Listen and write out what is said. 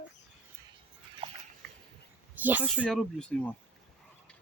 Yes. Те, що я роблю, знімаю.